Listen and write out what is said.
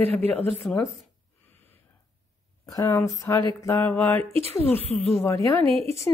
Haberi alırsınız. Karamsarlıklar var. İç huzursuzluğu var. Yani.